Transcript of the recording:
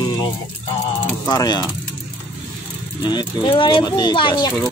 Mekar. Mekar ya. Yang itu 5.000 banyak. 10.